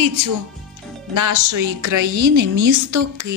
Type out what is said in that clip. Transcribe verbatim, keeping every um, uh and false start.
Столицю нашої країни місто Київ.